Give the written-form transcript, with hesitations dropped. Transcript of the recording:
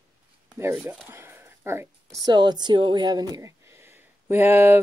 There we go. Alright, so let's see what we have in here. We have